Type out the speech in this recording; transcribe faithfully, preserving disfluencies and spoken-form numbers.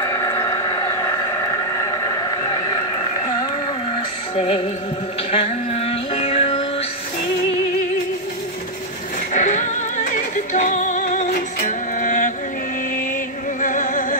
Oh, say, can you see by the dawn's early light?